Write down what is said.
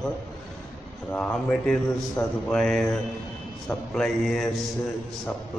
Raw material సదుపాయ suppliers.